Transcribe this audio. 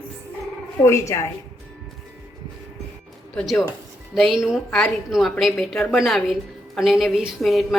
પોહી જાય. તો જો, દહીંનું આ રીતનું આપણે બેટર બનાવીને અને એને 20 મિનિટમાં.